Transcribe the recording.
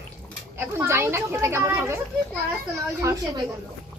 এখন জানি না খেতে কেমন হবে। খাওয়ার সময় বলবো।